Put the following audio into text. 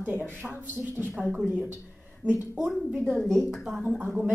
Er scharfsichtig kalkuliert, mit unwiderlegbaren Argumenten.